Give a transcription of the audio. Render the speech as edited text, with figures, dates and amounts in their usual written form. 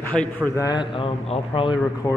Hype for that. I'll probably record.